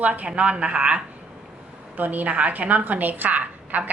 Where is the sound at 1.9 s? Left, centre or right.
Right.